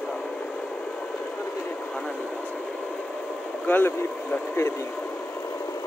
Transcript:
खाना नहीं खा सके, कल भी लटके दिन।